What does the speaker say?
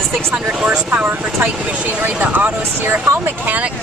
600 horsepower for Titan Machinery, the Autosteer. How mechanic